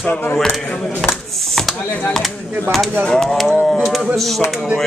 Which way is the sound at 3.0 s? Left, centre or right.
Centre.